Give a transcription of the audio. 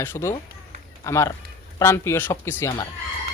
শুধু আমার প্রাণপ্রিয় সব কিছুই আমার।